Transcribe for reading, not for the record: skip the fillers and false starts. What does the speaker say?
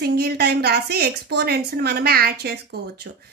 Single time రాసి ఎక్స్పోనెంట్స్ని మనమే add చేసుకోవచ్చు.